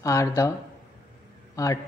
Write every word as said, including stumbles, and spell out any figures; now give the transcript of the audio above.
Are the are.